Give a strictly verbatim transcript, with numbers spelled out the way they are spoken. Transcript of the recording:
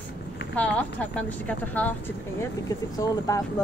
Heart, I've managed to get a heart in here because it's all about love.